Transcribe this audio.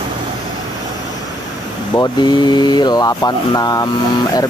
Bodi 86 RB.